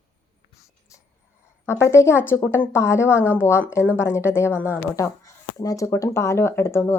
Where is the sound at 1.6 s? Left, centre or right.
Left.